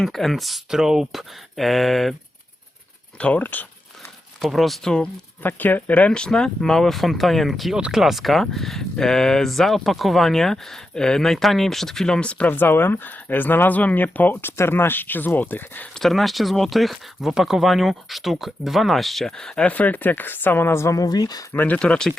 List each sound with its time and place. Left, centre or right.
0.0 s speech: centre
1.5 s speech: centre
3.2 s speech: left
3.4 s speech: left
4.4 s speech: centre
5.4 s speech: left; by 7.8 s centre
7.8 s speech: centre; by 12.5 s left
12.5 s speech: left
14.5 s speech: left
16.0 s speech: centre
19.4 s speech: centre
19.6 s speech: left
21.5 s speech: left
21.8 s speech: centre